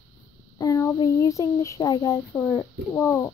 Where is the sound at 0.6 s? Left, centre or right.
Centre.